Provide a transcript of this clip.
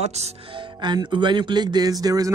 And when you click this, there is an